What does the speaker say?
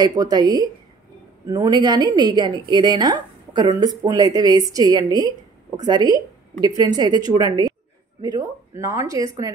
అయిపోతాయి. నూనె కానీ నెయ్యి కానీ ఏదైనా ఒక 2 స్పూన్లు అయితే వేసి చేయండి. ఒకసారి డిఫరెన్స్ అయితే చూడండి. మీరు నాన్ చేసుకునే.